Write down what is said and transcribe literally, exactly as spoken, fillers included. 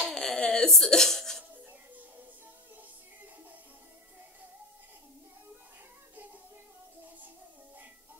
Yes.